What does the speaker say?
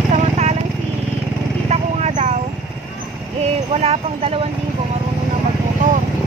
Samantalang yung tita ko nga daw, eh wala pang 2 linggo marunong na magmotor.